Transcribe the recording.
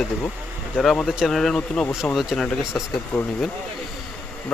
দেব। যারা আমাদের চ্যানেলে নতুন, অবশ্যই আমাদের চ্যানেলটাকে সাবস্ক্রাইব করে নেবেন। আমরা।